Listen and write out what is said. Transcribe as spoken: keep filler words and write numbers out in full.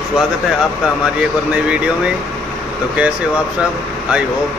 स्वागत है आपका हमारी एक और नई वीडियो में। तो कैसे हो आप सब? I hope.